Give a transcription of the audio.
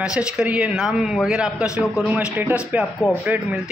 Message करिए, नाम वगैरह आपका सेव करूँगा, स्टेटस पे आपको अपडेट मिलती।